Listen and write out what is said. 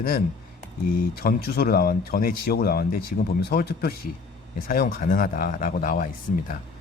이 전 주소로 나온 전에 지역으로 나왔는데 지금 보면 서울특별시 사용 가능하다라고 나와 있습니다.